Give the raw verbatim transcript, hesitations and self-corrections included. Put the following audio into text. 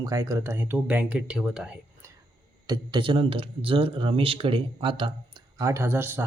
काय करत आहे? तो बँकेत ठेवत आहे. त्या त्याच्यानंतर जर रमेशकडे आता आठ हजार सहा.